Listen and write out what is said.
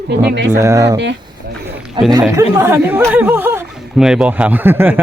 เป็นยังไง แล้ว สัมภาษณ์เด้ เป็นยังไง ขึ้นมานี่เมื่อยบ่ เมื่อยบ่ถาม